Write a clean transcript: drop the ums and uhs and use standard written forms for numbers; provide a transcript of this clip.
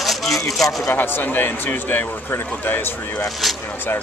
You talked about how Sunday and Tuesday were critical days for you after Saturday.